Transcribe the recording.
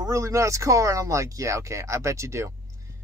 A really nice car. And I'm like, yeah, okay, I bet you do.